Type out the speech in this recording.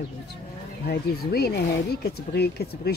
وهذه زوينة، هذه كتبغي.